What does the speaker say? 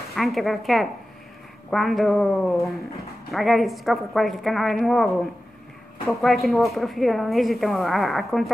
Anche perché quando magari scopro qualche canale nuovo o qualche nuovo profilo non esito a contattare.